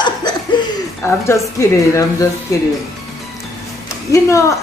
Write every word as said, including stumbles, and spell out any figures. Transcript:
I'm just kidding. I'm just kidding. You know,